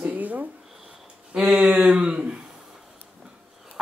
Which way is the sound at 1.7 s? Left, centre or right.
Right.